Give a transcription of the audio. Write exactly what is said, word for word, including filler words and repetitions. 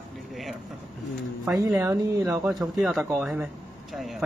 เรื่อยๆครับ ไฟต์ที่แล้วนี่เราก็ชกที่อตกใช่ไหม ใช่ครับ